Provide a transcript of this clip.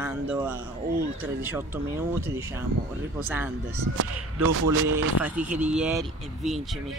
A oltre 18 minuti, diciamo, riposandosi dopo le fatiche di ieri, e vince.